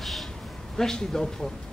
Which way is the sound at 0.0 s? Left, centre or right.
Centre.